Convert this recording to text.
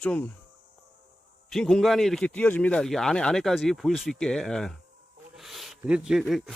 좀 빈 공간이 이렇게 띄어집니다. 이게 안에까지 보일 수 있게. 예. 근데 이제.